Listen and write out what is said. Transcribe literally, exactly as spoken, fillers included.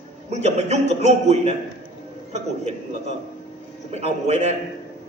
มึงอย่ามายุ่งกับลูกกูอีกนะ ถ้ากูเห็นมึงแล้วก็กูไม่เอามึงไว้แน่